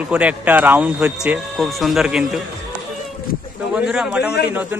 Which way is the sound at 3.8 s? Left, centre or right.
Centre.